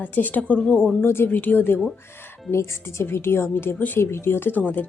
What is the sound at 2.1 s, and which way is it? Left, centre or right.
Speech, left.